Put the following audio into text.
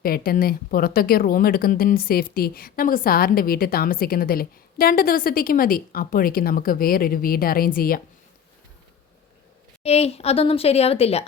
പെട്ടെന്ന് പുറത്തൊക്കെ റൂം എടുക്കുന്നതിന് സേഫ്റ്റി നമുക്ക് സാറിന്റെ വീട്ടിൽ താമസിക്കുന്നതല്ലേ. 2 ദിവസത്തേക്ക് മതി. അപ്പോഴേക്കും നമുക്ക് വേറൊരു വീട് അറേഞ്ച് ചെയ്യാം. ഏയ്, അതൊന്നും ശരിയാവത്തില്ല.